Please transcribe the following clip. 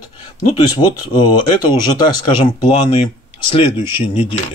Ну, то есть вот это уже, так скажем, планы следующей недели.